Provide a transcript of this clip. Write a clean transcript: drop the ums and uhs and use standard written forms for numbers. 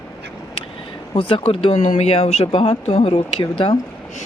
От за кордоном я вже багато років, да?